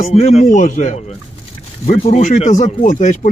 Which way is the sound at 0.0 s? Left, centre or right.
Left.